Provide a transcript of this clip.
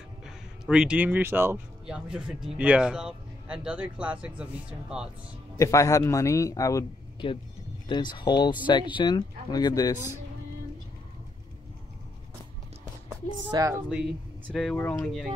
Redeem yourself? You want me to redeem myself? And other classics of Eastern thoughts. If I had money, I would get this whole section. Look at this. Sadly, today we're only getting